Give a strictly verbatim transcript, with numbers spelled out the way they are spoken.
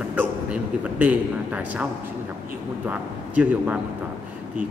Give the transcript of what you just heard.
Phấn đấu đến một cái vấn đề mà tại sao học sinh học yếu môn toán, chưa hiểu bài môn toán thì.